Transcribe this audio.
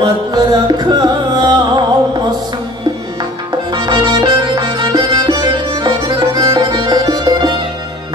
Namertlere kalmasın.